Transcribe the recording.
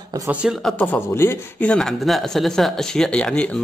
الفصيل التفاضلي. إذا عندنا ثلاثة أشياء يعني.